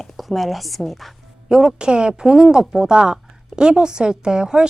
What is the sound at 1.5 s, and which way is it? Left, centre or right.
Speech, centre.